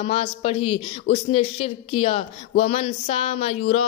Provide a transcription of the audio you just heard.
नमाज पढ़ी उसने शिर्क किया। वमन सामा।